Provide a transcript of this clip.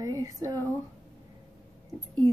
So it's easy.